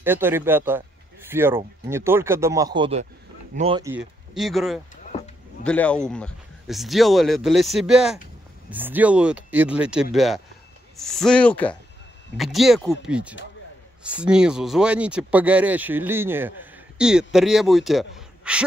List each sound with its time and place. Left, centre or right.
0.0 s speech: centre
3.8 s speech: centre